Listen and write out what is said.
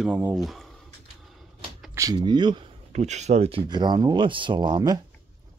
Imam ovu činiju, tu ću staviti granule, salame.